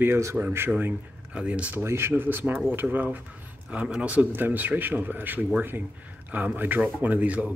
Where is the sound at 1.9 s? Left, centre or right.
Right.